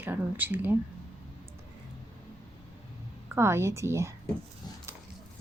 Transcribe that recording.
Tekrar ölçelim. Gayet iyi.